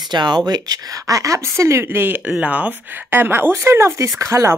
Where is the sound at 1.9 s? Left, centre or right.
Right.